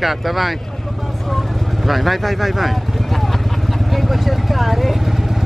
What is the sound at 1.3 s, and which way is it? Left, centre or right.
Vehicle, centre.